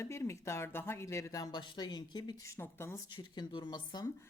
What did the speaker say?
Bir miktar daha ileriden başlayın ki bitiş noktanız çirkin durmasın.